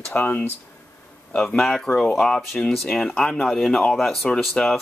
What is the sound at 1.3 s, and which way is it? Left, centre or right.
Speech, centre.